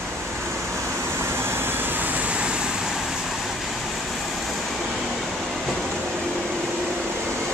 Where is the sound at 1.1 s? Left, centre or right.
Right; by 3.0 s centre.